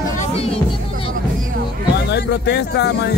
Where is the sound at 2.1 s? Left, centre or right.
Left.